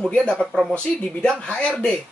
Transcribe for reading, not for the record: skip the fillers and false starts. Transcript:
Kemudian dapat promosi di bidang HRD.